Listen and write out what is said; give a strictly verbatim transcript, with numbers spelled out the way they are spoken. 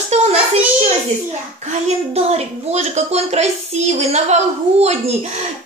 Что у нас еще здесь? Календарик, боже, какой он красивый, новогодний.